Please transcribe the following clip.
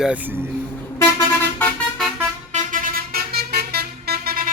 Kiasi.